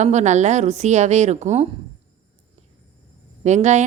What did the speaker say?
குழம்பு நல்லா ருசியாகவே இருக்கும். வெங்காயம்.